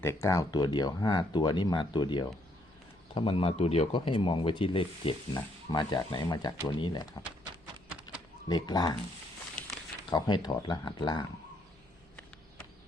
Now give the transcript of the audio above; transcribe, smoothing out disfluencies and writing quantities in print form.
แต่9ตัวเดียว5ตัวนี้มาตัวเดียว ถ้ามันมาตัวเดียวก็ให้มองไปที่เลข7นะมาจากไหนมาจากตัวนี้แหละครับ เลขล่าง เขาให้ถอดรหัสล่าง